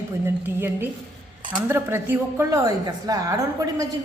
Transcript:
అయిపోయిందండి టీ అండి. అందరూ ప్రతి ఒక్కళ్ళు ఇంక అసలు ఆడవాళ్ళు కూడా ఈ మధ్య.